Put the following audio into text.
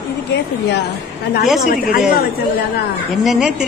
இது கேசரியா? அந்த கேசரி கிடையாது. அல்வா வச்சாங்களே அதான். என்னன்னே.